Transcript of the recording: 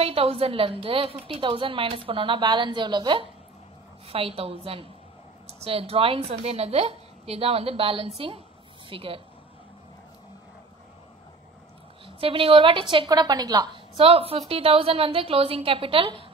5,000லேருந்து 50,000 minus பண்ணோம்னா balance எவ்வளவு? 5,000. So drawings வந்து என்னது? இதுதான் வந்து balancing figure. So இப்போ நீங்கள் ஒரு வாட்டி செக் கூட பண்ணிக்கலாம். ஸோ 50,000 வந்து க்ளோசிங் கேபிட்டல்.